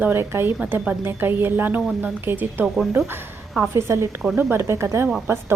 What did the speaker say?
ಅವರೆಕಾಯಿ ಮತ್ತು ಬದನೆಕಾಯಿ ಎಲ್ಲನೂ ಒಂದೊಂದು ಕೆಜಿ ತೊಗೊಂಡು ಆಫೀಸಲ್ಲಿ ಇಟ್ಕೊಂಡು ಬರಬೇಕಾದ್ರೆ ವಾಪಸ್.